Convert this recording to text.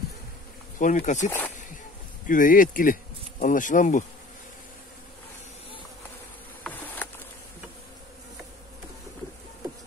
Formik asit güveye etkili. Anlaşılan bu.